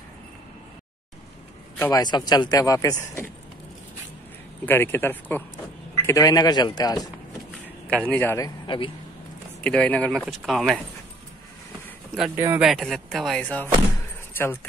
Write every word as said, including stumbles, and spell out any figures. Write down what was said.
तो भाई साहब चलते हैं वापस घर की तरफ को, किदवई नगर चलते हैं आज, घर नहीं जा रहे अभी, किदवई नगर में कुछ काम है। गड्ढे में बैठ लेते हैं भाई साहब, चलते।